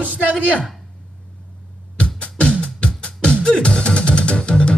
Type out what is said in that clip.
시다 그래야.